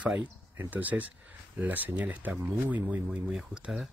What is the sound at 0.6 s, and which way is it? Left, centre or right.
Speech, right.